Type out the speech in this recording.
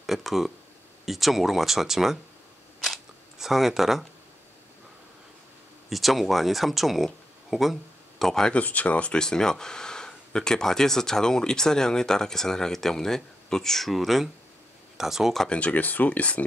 F2.5로 맞춰놨지만 상황에 따라 2.5가 아닌 3.5 혹은 더 밝은 수치가 나올 수도 있으며, 이렇게 바디에서 자동으로 입사량에 따라 계산을 하기 때문에 노출은 다소 가변적일 수 있습니다.